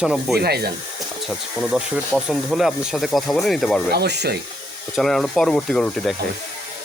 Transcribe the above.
95। জি ভাইজান। আচ্ছা আচ্ছা, কোনো দর্শকের পছন্দ হলে আপনার সাথে কথা বলে নিতে পারবে। অবশ্যই। তো চলেন আমরা পরবর্তী গরুটি দেখাই।